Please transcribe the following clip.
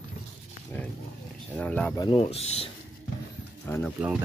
Ayan, isa ng labanos. Hanap lang.